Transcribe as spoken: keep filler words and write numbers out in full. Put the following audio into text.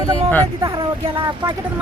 Mobile तिथं हरव गेला, पाकिट.